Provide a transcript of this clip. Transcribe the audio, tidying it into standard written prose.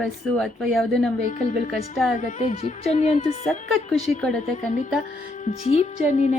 Bus ಅಥವಾ ಯಾವುದೋ ನಮ್ಮ ವೆಹಿಕಲ್ಗಳು ಕಷ್ಟ ಆಗುತ್ತೆ. ಜೀಪ್ ಜರ್ನಿ ಅಂತೂ ಸಖತ್ ಖುಷಿ ಕೊಡುತ್ತೆ. ಖಂಡಿತ ಜೀಪ್ ಜರ್ನಿನೇ.